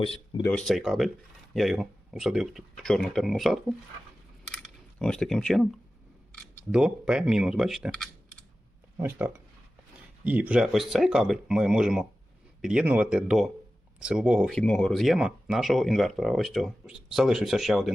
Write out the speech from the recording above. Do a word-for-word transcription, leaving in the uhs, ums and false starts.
Ось буде ось цей кабель. Я його усадив в чорну термоусадку. Ось таким чином. До P мінус, бачите? Ось так. І вже ось цей кабель ми можемо під'єднувати до силового вхідного роз'єма нашого інвертора. Ось цього. Залишився ще один.